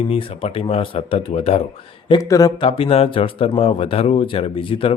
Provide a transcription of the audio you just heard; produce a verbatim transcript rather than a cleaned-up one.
સપાટીમાં સતત વધારો. એક તરફ તાપીના જળસ્તરમાં વધારો, જ્યારે બીજી તરફ.